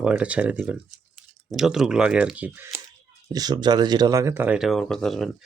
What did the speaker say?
আবার এটা ছেড়ে দিবেন যতটুকু লাগে আর কি। যেসব যাদের যেটা লাগে তারা এটা ব্যবহার করতে পারবেন।